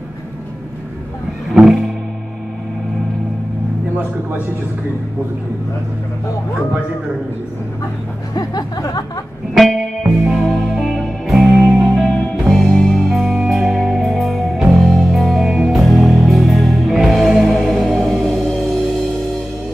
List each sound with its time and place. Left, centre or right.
1.5 s music: centre
8.4 s speech: left
10.0 s music: centre
10.5 s music: centre
12.1 s music: left
12.4 s music: centre
13.1 s music: centre